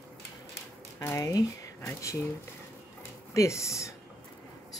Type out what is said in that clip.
I achieved this.